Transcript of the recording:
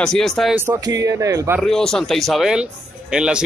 Así está esto aquí en el barrio Santa Isabel, en la ciudad.